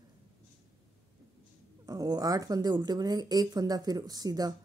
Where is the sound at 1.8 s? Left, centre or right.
Centre.